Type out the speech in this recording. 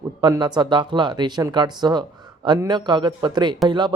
उत्पन्नाचा दाखला, रेशन कार्डसह अन्य कागदपत्रे महिला.